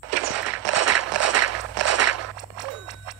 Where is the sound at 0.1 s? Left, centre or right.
Right.